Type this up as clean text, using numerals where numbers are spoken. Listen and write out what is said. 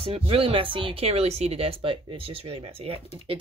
It's really messy. You can't really see the desk, but it's just really messy.